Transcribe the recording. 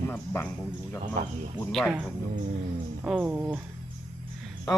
มาบังผมอยู่ อยากมาวุ่นวายผมอยู่ โอ้